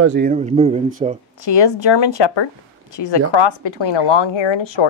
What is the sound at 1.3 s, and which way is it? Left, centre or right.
Speech, left.